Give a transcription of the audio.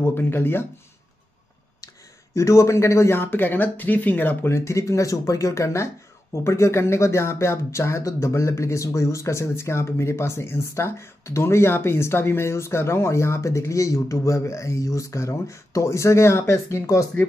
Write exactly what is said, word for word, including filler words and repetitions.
Open कर लिया। YouTube open करने के बाद यहाँ पे क्या करना है, थ्री फिंगर आपको लेना है, थ्री फिंगर से ऊपर की ओर करना है। ऊपर की ओर करने के बाद यहाँ पे आप चाहें तो डबल एप्लीकेशन को यूज़ कर सकते हैं। जैसे यहाँ पे मेरे पास है इंस्टा, तो दोनों यहाँ पे इंस्टा भी मैं यूज़ कर रहा हूँ और यहाँ पे देख लीजिए यूट्यूब यूज़ कर रहा हूँ। तो इस तरह यहाँ पे स्क्रीन को स्लिप।